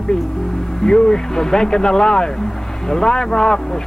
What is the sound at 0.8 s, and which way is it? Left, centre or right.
Speech, left.